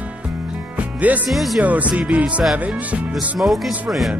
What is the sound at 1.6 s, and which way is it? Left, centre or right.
Speech, centre.